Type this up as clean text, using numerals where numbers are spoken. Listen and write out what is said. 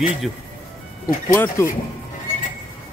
Vídeo o quanto.